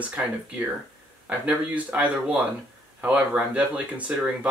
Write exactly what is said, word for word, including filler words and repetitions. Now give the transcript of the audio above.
This kind of gear. I've never used either one, however, I'm definitely considering